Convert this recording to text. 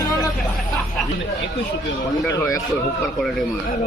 1521 ઉપર ક્વોલિટીમાં.